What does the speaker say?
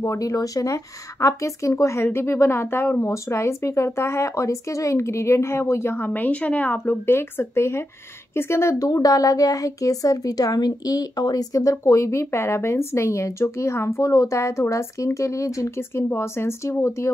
Body lotion है, आपके skin को हेल्दी भी बनाता है और मॉइस्चराइज भी करता है। और इसके जो इंग्रेडिएंट है वो यहाँ मेंशन है, आप लोग देख सकते हैं कि इसके अंदर दूध डाला गया है, केसर, विटामिन ई और इसके अंदर कोई भी पैराबेंस नहीं है, जो कि हार्मफुल होता है थोड़ा स्किन के लिए। जिनकी स्किन बहुत सेंसिटिव होती है।